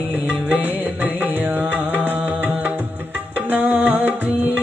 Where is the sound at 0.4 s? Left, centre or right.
Right.